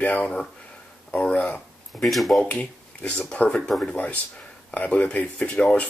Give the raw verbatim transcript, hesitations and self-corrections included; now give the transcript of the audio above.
Down or, or uh, be too bulky. This is a perfect, perfect device. I believe I paid fifty dollars.